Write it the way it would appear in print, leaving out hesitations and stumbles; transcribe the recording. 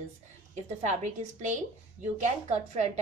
If the fabric is plain, you can cut front.